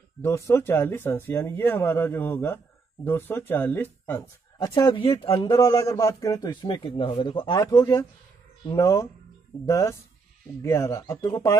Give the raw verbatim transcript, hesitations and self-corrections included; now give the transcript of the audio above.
दो सौ चालीस अंश, यानी ये हमारा जो होगा दो सौ चालीस अंश। अच्छा, अब ये अंदर वाला अगर बात करें तो इसमें कितना होगा, देखो आठ हो गया, नौ, दस, ग्यारह, अब देखो पाँच।